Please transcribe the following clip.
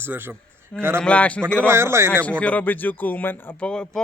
വേഷം. കാരണം നമ്മളെ ആക്ഷൻ പെട്ടെന്ന് വൈറലായില്ലേ? ഹീറോ ബിജു കൂമൻ. അപ്പോൾ ഇപ്പോൾ.